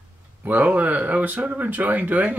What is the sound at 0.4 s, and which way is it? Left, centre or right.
Speech, right.